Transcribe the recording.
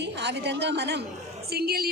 ఆ విధంగా మనం సింగిల్.